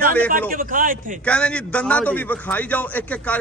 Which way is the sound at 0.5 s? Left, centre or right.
Right.